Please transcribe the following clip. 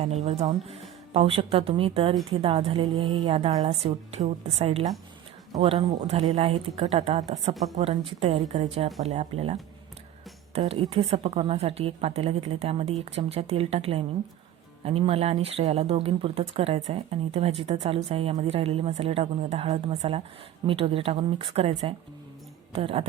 चॅनलवर जाऊन पाहू शकता तुम्ही. तर इथे डाळ झालेली आहे. या डाळला ठेवू साईडला. वरण झालेलं आहे तिखट. आता आता सपक वरणची तयारी करायची आहे आपल्याला. तर इथे सपक वरणासाठी एक पातेलं घेतले, त्यामध्ये एक चमचा तेल टाकलं आहे मी आणि मला आणि श्रेयाला दोघींपुरतंच करायचं आहे. आणि इथे भाजी तर चालूच आहे. यामध्ये राहिलेले मसाले टाकून घेता, हळद, मसाला, मीठ वगैरे टाकून मिक्स करायचं आहे. तर आता.